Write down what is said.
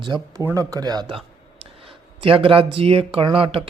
જપ પૂર્ણ કર્યા હતા. ત્યાગરાજજીએ કર્ણાટકી.